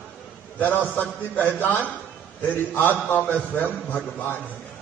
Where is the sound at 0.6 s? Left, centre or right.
Left.